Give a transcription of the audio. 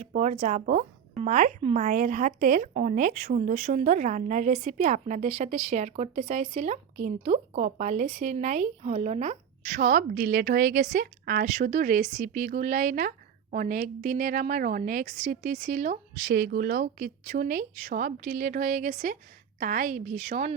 এরপর যাব। আমার মায়ের হাতের অনেক সুন্দর সুন্দর রান্নার রেসিপি আপনাদের সাথে শেয়ার করতে চাইছিলাম, কিন্তু কপালে সে নাই, হলো না, সব ডিলেট হয়ে গেছে। আর শুধু রেসিপিগুলাই না, অনেক দিনের আমার অনেক স্মৃতি ছিল, সেগুলোও কিচ্ছু নেই, সব ডিলেট হয়ে গেছে। তাই ভীষণ।